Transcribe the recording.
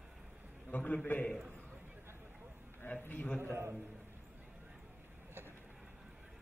Donc le père, un pivotal.